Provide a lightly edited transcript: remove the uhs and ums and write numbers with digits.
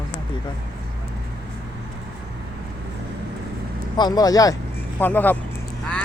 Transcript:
ทางพี่ก่อน ฮ้อนบ่ล่ะยาย ฮ้อนบ่ครับ